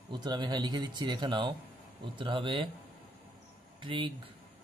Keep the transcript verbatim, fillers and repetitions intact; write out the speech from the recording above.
উত্তর আমি এখানে লিখে দিচ্ছি, দেখে নাও। উত্তর হবে ট্রিগ।